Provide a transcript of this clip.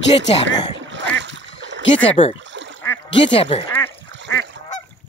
Get that bird. Get that bird. Get that bird.